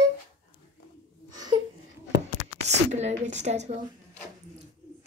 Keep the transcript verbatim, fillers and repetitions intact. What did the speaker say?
Superleuk met de stuiterbal.